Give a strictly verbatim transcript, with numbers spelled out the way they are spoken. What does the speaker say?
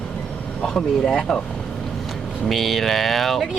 อ๋อมีแล้ว มีแล้ว